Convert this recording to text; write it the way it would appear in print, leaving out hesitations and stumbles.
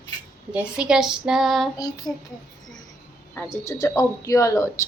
જય શ્રી કૃષ્ણ. આજે તો અગિયાર.